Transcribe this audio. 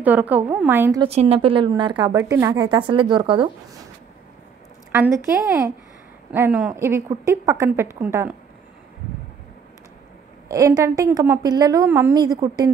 దొరకవు. మా ఇంట్లో చిన్నపిల్లలు ఉన్నారు కాబట్టి నాకైతే అసలే దొరకదు. అందుకే నేను ఇవి కుట్టి పక్కన పెట్టుకుంటాను. ఏంటంటే ఇంకా మా పిల్లలు మమ్మీ ఇది కుట్టింది.